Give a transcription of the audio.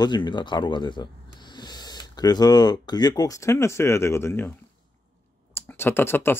부서집니다. 가루가 돼서. 그래서 그게 꼭 스테인레스여야 되거든요. 찾다 찾다.